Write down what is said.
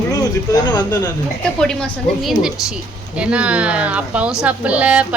இப்பதானே வந்தேன் நான். முட்டை பொடி மாஸ் வந்து மீந்துடுச்சு. ஏன்னா அப்பாவும் சாப்பிடல.